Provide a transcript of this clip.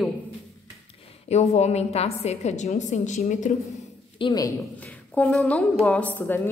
Eu vou aumentar cerca de 1,5 centímetro. Como eu não gosto da minha